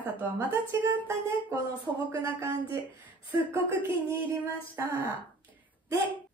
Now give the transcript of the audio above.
とはまた違ったね、この素朴な感じ、すっごく気に入りました。で、